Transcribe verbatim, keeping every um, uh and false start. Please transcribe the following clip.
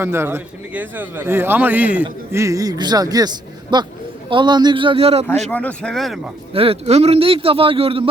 Gönderdi. Şimdi geziyoruz beraber. İyi ama iyi, iyi, iyi, güzel gez. Bak Allah ne güzel yaratmış. Hayvanı severim bak. Evet, ömründe ilk defa gördüm.